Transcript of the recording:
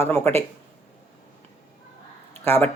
మాత్రం ఒకటే. కాబట్టి.